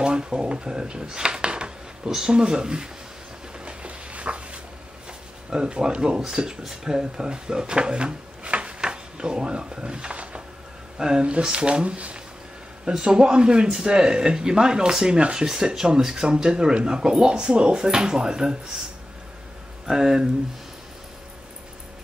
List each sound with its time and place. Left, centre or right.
0.0 s speech: right
3.5 s a sound: right
5.5 s speech: right
12.9 s speech: centre
19.9 s speech: centre